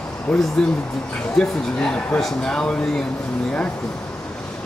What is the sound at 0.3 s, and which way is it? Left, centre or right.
Speech, centre.